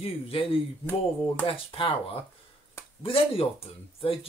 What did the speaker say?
Use any more or less power with any of them.